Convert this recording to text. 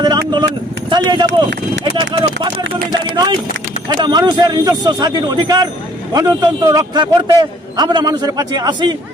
আন্দোলন চালিয়ে যাব। এটা কারো বাপের জমিদারি নয়, এটা মানুষের নিজস্ব স্বাধীন অধিকার। গণতন্ত্র রক্ষা করতে আমরা মানুষের কাছে আসি।